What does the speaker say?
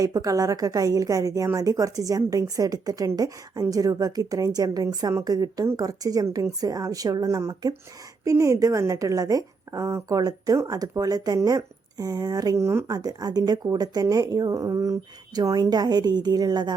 Type കളറൊക്കെ കയ്യിൽ കരുതിയാൽ മതി. കുറച്ച് ജംപ് റിങ്സ് എടുത്തിട്ടുണ്ട്. 5 രൂപയ്ക്ക് ഇത്രയും ജംപ് റിങ്സ് നമുക്ക് കിട്ടും. കുറച്ച് ജംപ് റിങ്സ് ആവശ്യമുള്ളൂ നമുക്ക്. പിന്നെ ഇത് വന്നിട്ടുള്ളത് കൊളുത്തും അതുപോലെ തന്നെ റിങ്ങും അതിന്റെ കൂടെ തന്നെ ജോയിന്റായ രീതിയിലുള്ളതാണ്.